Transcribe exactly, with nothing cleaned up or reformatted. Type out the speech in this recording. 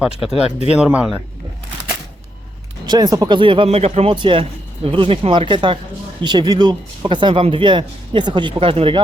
Paczka, to jak dwie normalne. Często pokazuję Wam mega promocje w różnych marketach. Dzisiaj w Lidlu pokazałem Wam dwie. Nie chcę chodzić po każdym regale.